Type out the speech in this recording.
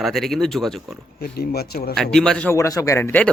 তাড়াতাড়ি কিন্তু যোগাযোগ করো। ডিম বাচ্চা ওরা আর ডিম বাচ্চা সব ওরা সব গ্যারান্টি, তাই তো?